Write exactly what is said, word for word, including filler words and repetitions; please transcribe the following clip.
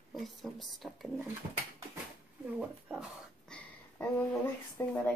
My thumb's stuck in them. I don't know what fell. And then the next thing that I